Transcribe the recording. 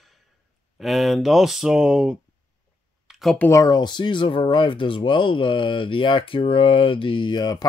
And also, a couple RLCs have arrived as well. The Acura, the